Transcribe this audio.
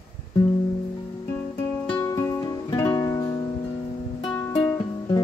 (no speech)